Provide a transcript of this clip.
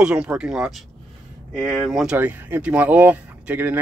Zone parking lots. And once I empty my oil, take it in there.